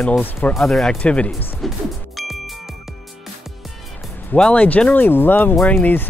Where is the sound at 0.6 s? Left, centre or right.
Centre.